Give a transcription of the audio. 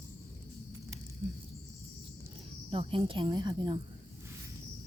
ดอกแข็งๆเลยค่ะพี่น้อง